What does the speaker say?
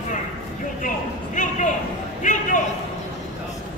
He'll go. He'll go. He'll go.